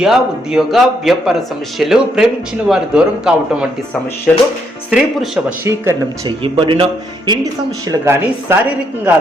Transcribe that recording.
ఉద్యోగ, వ్యాపార సమస్యలు, ప్రేమించిన వారు దూరం కావటం వంటి సమస్యలు, స్త్రీ పురుష వశీకరణం చేయబడును. ఇంటి సమస్యలు కానీ, శారీరకంగా.